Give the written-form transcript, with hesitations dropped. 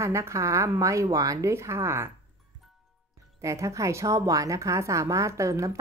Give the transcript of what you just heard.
นะคะ ไม่หวานด้วยค่ะ แต่ถ้าใครชอบหวานนะคะ สามารถเติมน้ำต